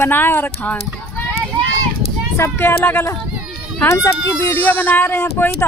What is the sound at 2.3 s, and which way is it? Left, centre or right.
Speech, left.